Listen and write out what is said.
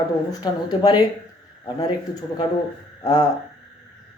অনুষ্ঠান হতে পারে, আপনার একটু ছোটোখাটো।